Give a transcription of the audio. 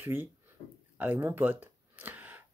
Lui, avec mon pote.